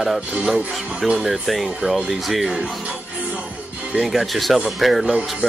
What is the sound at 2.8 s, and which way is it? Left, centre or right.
Music, centre.